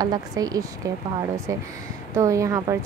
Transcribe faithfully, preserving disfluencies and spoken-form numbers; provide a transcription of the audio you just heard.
अलग से इश्क है पहाड़ों से। तो यहाँ पर।